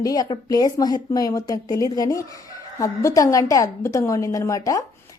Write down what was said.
అక్కడ ప్లేస్ మహాత్మ్యం ఏమో నాకు తెలియదు కానీ అద్భుతంగా అంటే అద్భుతంగా ఉండిందనమాట.